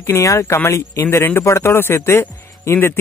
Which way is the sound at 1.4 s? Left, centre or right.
Left.